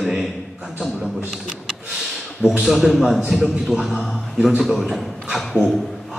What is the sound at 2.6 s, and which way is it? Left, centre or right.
A man's voice, centre.